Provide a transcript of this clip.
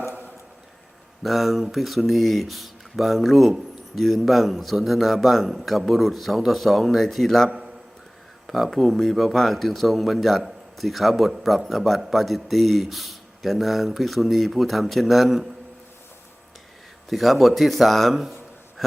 นางภิกษุณีบางรูปยืนบ้างสนทนาบ้างกับบุรุษสองต่อสองในที่ลับ พระผู้มีพระภาคจึงทรงบัญญัติสิกขาบทปรับอาบัติปาจิตตีย์แก่นางภิกษุณีผู้ทำเช่นนั้น สิกขาบทที่สาม